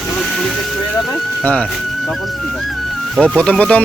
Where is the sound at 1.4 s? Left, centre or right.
Centre.